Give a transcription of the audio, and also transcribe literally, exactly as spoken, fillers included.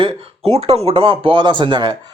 கூட்டம் கூட்டமாக போக தான் செஞ்சாங்க.